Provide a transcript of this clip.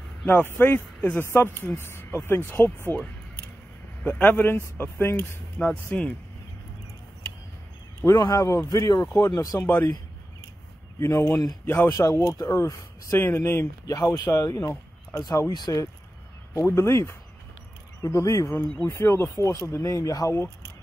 Now, faith is the substance of things hoped for, the evidence of things not seen. We don't have a video recording of somebody, you know, when Yahawashi walked the earth saying the name Yahawashi, you know, that's how we say it. But we believe. We believe and we feel the force of the name Yahweh.